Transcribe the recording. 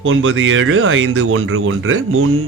975113.